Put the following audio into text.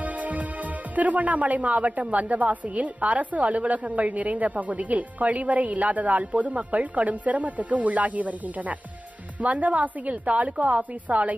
திருவண்ணாமலை மாவட்டம் வந்தவாசியில் அரசு அலுவலகங்கள் நிறைந்த பகுதியில் கழிவறை இல்லாததால் பொதுமக்கள் கடும் சிரமத்துக்கு உள்ளாகி வருகின்றனர். வந்தவாசியில் தாலுகா ஆபீஸ் சாலை.